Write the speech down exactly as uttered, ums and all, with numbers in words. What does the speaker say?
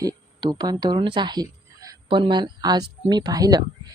तू पण तरुणच आहे, पण मला आज मी पाहिलं.